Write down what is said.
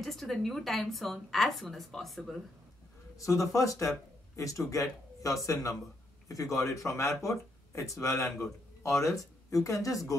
Adjust to the new time zone as soon as possible. So the first step is to get your SIN number. If you got it from airport, it's well and good. Or else you can just go